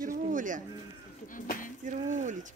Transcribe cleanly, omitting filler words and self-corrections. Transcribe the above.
Стервуля. Стервулечка.